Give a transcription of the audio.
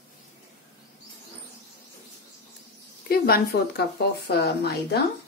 Okay, 1/4 cup of maida.